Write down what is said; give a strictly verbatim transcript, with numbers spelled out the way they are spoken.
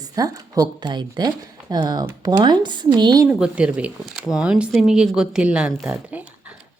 ಹೋಗ್ತಾ ಇದ್ದೆ. Points main ಗೊತ್ತಿರಬೇಕು. ಪಾಯಿಂಟ್ಸ್ ನಿಮಗೆ ಗೊತ್ತಿಲ್ಲ ಅಂತಾದರೆ.